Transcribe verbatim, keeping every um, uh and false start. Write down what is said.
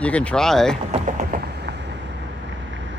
You can try.